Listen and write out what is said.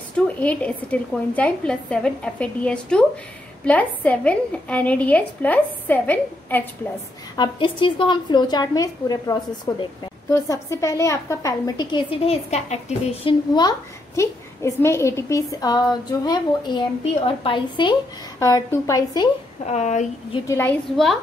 To 8 acetyl coenzyme plus 7 FADH2 plus 7 NADH plus 7 H plus। अब इस चीज को हम फ्लो चार्ट में इस पूरे प्रोसेस को देखते हैं। तो सबसे पहले आपका पैल्मिटिक एसिड है, इसका एक्टिवेशन हुआ, ठीक। इसमें ATP जो है वो AMP और पाई से 2 पाई से यूटिलाइज हुआ।